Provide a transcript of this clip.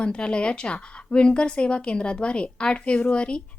मंत्रालयाच्या विणकर सेवा केंद्राद्वारे 8 फेब्रुवारी.